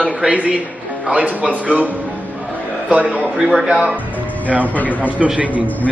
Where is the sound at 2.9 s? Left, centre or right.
Right.